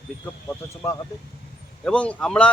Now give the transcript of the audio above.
বিক্ষোভ পথসভা হবে এবং আমরা।